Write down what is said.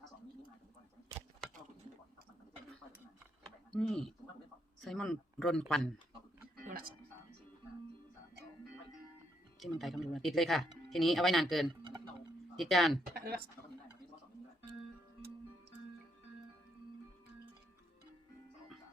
นี่ แซลมอนรนควัน ที่เมืองไทยเขาไม่รู้นะติดเลยค่ะ ทีนี้เอาไว้นานเกิน ติดจาน